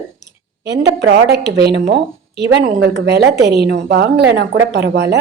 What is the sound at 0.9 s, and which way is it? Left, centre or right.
A woman's voice, right.